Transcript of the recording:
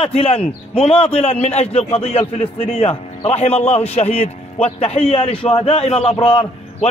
مقاتلا مناضلا من أجل القضية الفلسطينية. رحم الله الشهيد، والتحية لشهدائنا الأبرار.